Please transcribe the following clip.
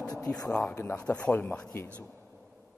Die Frage nach der Vollmacht Jesu.